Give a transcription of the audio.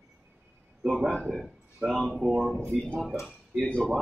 The Rapid, bound for Mitaka, is arriving.